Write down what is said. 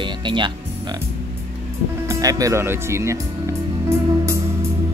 Cái nhạc. Đấy. SPRN9 nhé.